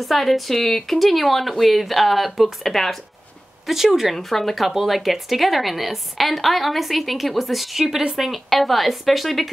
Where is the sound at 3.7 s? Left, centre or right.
Centre.